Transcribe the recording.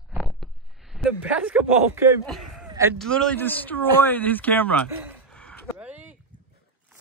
The basketball came and literally destroyed his camera. Ready?